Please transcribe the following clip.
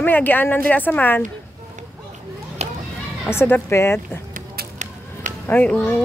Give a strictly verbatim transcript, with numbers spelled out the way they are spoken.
May agianan diri asa man? Asa dapit? Ay, oo.